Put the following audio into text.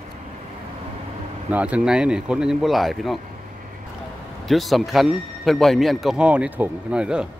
ເນາະ ທາງໃນນີ້ຄົນກໍຍັງບໍ່ຫຼາຍພີ່ນ້ອງ. ຈຸດສຳຄັນ ເພິ່ນບໍ່ໃຫ້ມີແອລກໍຮໍໃນຖົງພີ່ນ້ອງເດີ.